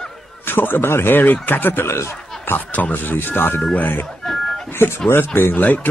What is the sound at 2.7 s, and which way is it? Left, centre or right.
Speech, left.